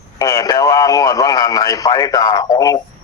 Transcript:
เออ แต่ว่างวดว่างหันให้ไปกะของ